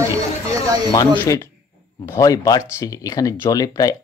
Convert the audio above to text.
মানুষের ভয় বাড়ছে। এখানে জলে প্রায়।